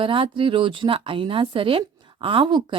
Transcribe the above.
శివరాత్రి రోజున అయినా సరే ఆవు.